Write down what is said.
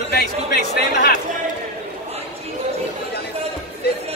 Good base, good base. Stay in the half.